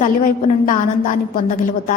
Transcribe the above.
తల్లి వైపు నుండి ఆనందాన్ని పొందగలుగుతారు.